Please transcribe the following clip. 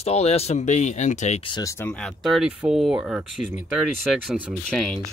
Install the SMB intake system at 34, or excuse me, 36 and some change.